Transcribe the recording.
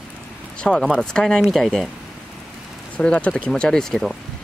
シャワーがまだ使えないみたいで、それがちょっと気持ち悪いですけど。